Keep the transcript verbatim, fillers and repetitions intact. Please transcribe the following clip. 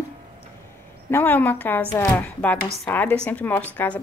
Não é uma casa bagunçada, eu sempre mostro casa.